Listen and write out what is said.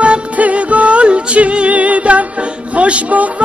وقت گل چیدن، خوش بود.